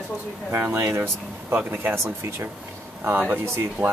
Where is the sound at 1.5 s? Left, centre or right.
Right.